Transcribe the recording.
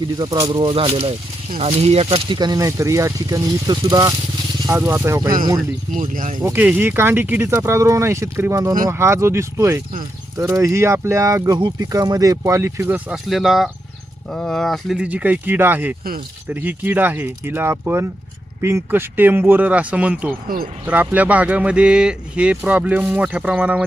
किडीचा प्रादुर्भाव झालेला आहे आणि ही एकाच ठिकाणी नाही तर या ठिकाणी इथं सुद्धा हा जो आता हो काही मोडली. मोडली आहे. ओके, ही कांडी किडीचा प्रादुर्भाव नाही शेतकरी बांधवांनो, हा जो दिसतोय तर ही आपल्या गहू पिकामध्ये पॉलिफिगस असलेली जी काही कीड आहे, तर ही कीड आहे, हिला आपण pink stem borer असं म्हणतो. तर आपल्या भागामध्ये हे प्रॉब्लेम मोठ्या प्रमाणामध्ये.